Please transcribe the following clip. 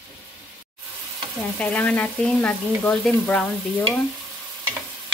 Yan, kailangan natin maging golden brown yung